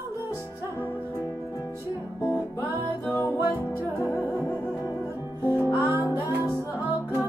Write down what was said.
The star by the winter and that's.